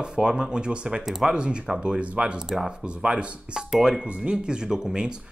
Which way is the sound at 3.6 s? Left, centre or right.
Centre.